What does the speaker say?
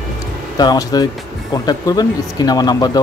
তারা আমার সাথে কন্ট্যাক্ট করবেন, স্ক্রিনে আমার নাম্বার দেওয়া।